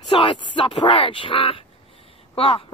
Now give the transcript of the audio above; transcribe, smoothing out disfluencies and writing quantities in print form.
So it's the purge, huh? Well,